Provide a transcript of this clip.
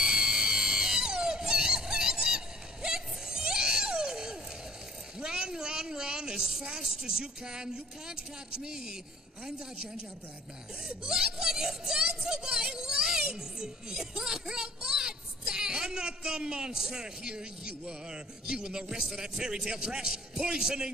It's you! Run, run, run as fast as you can. You can't catch me. I'm the gingerbread man. Look what you've done to my legs! You're a monster! I'm not the monster here, you are. You and the rest of that fairy tale trash poisoning.